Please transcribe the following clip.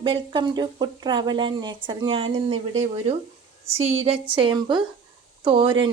Welcome to food travel and nature. ഞാനിന്നിവിടെ ഒരു ചീരച്ചേമ്പ് തോരൻ.